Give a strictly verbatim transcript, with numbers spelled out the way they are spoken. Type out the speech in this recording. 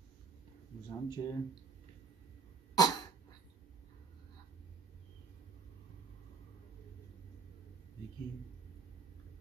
روز هم که بگیم.